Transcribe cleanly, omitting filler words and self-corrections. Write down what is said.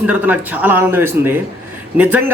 తర్వాత నాకు చాలా ఆనందం వేసింది నిజంగా.